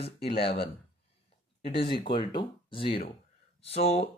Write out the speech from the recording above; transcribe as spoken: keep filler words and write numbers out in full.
eleven. It is equal to zero. So.